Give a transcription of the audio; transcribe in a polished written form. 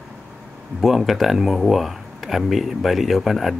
Buang perkataan ma huwa, ambil balik jawapan.